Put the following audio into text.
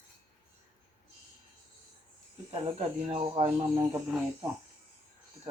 Ito talaga, di na ako kain mamayang gabi na ito.